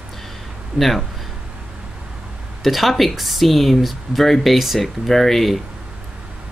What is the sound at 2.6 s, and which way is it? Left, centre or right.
Speech, centre.